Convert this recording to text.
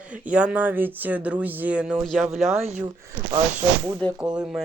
Я навіть, друзі, не уявляю, а що буде, коли ми.